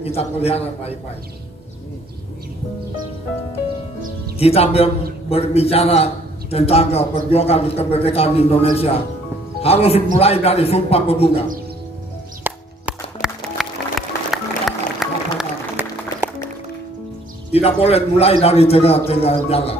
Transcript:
Kita pelihara baik-baik. Kita berbicara tentang perjuangan kemerdekaan Indonesia harus mulai dari Sumpah Pemuda. Tidak boleh mulai dari tengah-tengah jalan.